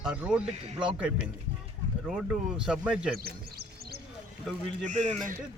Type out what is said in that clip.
ఆ road block అయిపోయింది, road submerge అయిపోయింది. ఇప్పుడు వీళ్ళు చెప్పేది ఏంటంటే